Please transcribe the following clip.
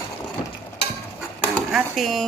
Ang ating